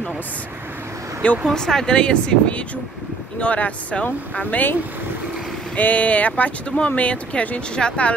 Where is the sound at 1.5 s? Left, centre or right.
Centre; by 4.7 s left.